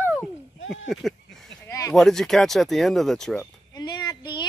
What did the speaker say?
What did you catch at the end of the trip? And then at the